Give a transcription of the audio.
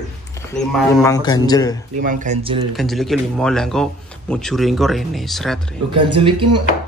Limang Limang ganjel. Limang ganjel. Ganjel iki limo, lah engko mujure engko rene, sret rene. Lho, ganjel iki.